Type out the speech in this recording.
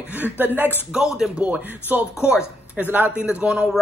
The next golden boy. So, of course, there's a lot of things that's going on.